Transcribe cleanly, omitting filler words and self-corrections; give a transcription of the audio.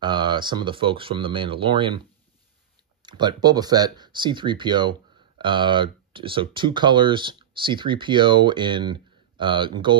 some of the folks from The Mandalorian. But Boba Fett, C-3PO, so two colors, C-3PO in gold.